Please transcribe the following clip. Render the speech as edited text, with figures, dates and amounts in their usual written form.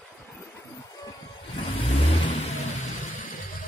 (no speech)